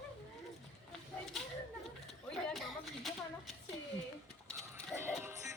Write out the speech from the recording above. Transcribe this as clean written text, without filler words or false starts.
ওই দেখ, মামা ভিডিও বানাচ্ছে।